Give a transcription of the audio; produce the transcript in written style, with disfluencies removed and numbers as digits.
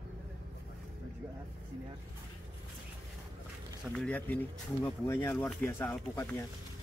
Juga sini ya. Sambil lihat ini bunga-bunganya luar biasa, alpukatnya.